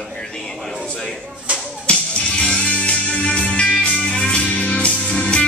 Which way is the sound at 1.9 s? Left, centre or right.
Left.